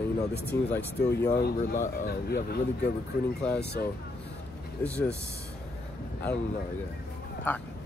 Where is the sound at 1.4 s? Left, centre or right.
Left.